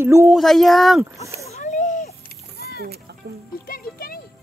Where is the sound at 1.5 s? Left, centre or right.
Left.